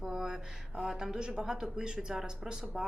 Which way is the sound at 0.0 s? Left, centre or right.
Centre.